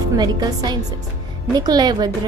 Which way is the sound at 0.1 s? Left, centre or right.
Centre.